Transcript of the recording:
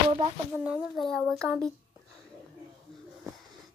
We're back with another video. We're gonna be.